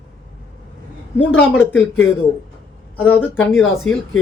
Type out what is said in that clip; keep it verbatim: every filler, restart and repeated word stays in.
மூன்றாம் இடத்தில் கேது, அதாவது கன்னி ராசியில்.